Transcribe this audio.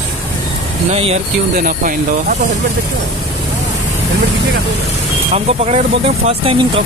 नहीं यार, क्यों देना फाइन लो? हाँ, तो हेलमेट देखते हो, हेलमेट दीजिएगा तो। हमको पकड़ेगा तो बोलते हैं first time in.